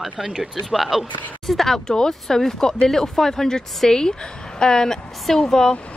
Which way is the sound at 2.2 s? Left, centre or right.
Centre.